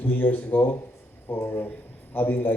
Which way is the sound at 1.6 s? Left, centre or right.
Left.